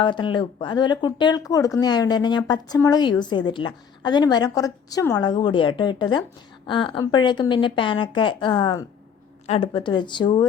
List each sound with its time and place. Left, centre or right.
0.0 s speech: left